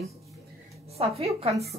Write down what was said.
صافي. وكنصب.